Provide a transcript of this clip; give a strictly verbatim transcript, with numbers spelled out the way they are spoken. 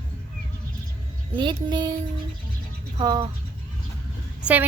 นิดนึง พอ Seven.